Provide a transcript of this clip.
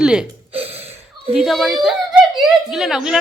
দিদা বাড়িতে গিলে নাও, গিলে।